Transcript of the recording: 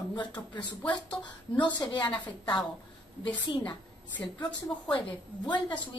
Nuestros presupuestos no se vean afectados. Vecina, si el próximo jueves vuelve a subir.